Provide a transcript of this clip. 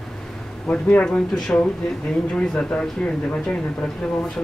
What we are going to show the injuries that are here in the vagina. Por aquí le vamos a